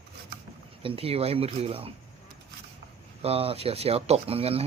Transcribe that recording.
เป็นที่ไว้มือถือเรา ก็เสียวๆตกเหมือนกันนะ